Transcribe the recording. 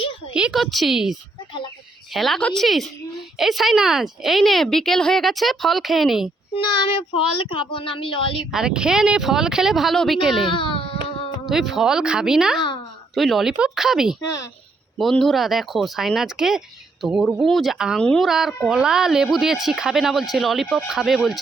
কি করছিস? খেলা করছিস? এই সাইনাজ, এই নে, বিকেল হয়ে গেছে, ফল খেয়ে নে। না, আমি ফল খাবো না, আমি ললিপপ। আরে খেয়ে নে, ফল খেলে ভালো বিকেলে। তুই ফল খাবি না? তুই ললিপপ খাবি? হ্যাঁ। বন্ধুরা দেখো, সাইনাজকে তরমুজ, আঙুর আর কলা, লেবু দিয়েছি, খাবে না বলছে, ললিপপ খাবে বলছে।